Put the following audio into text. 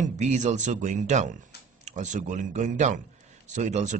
B is also going down, So it also